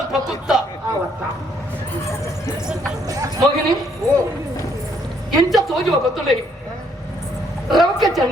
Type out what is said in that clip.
ಕುತ್ತ. ಮೋಹಿನಿ. ಓ. ಎಂಚ ತೋಜುವ ಗೊತ್ತುಲೇ ರವಕೆ.